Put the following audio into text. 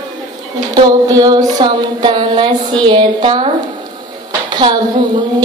Dobio sam danas jedan kavun.